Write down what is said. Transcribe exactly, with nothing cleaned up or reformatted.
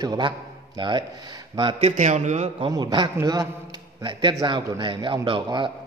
Thưa các bác. Đấy. Và tiếp theo nữa có một bác nữa lại test dao kiểu này mới ong đầu các bác ạ.